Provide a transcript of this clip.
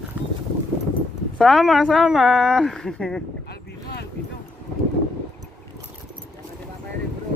Sama-sama. Albino, albino.